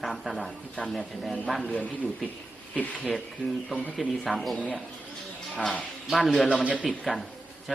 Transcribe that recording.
ตามตลาดที่ตามแนวชายแดนบ้านเรือนที่อยู่ติดเขตคือตรงพระเจดีย์สามองค์เนี่ย บ้านเรือนเรามันจะติดกัน